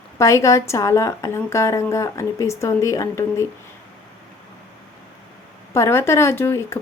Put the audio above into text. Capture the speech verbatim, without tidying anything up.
పైగా చాలా అలంకారంగా అనిపిస్తోంది అంటుంది. పర్వతరాజు ఇక.